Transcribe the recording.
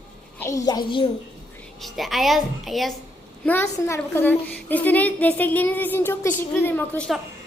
Ay. İşte Ayaz, Ayaz. Ne yapsınlar bu kadar? Destekleriniz için çok teşekkür ederim arkadaşlar.